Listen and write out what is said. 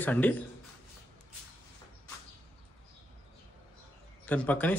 అండి. దాని పక్కనే.